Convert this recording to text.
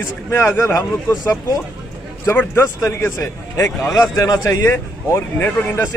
इसमें अगर हम लोग को सबको जबरदस्त तरीके से एक आगाज देना चाहिए और नेटवर्क इंडस्ट्री।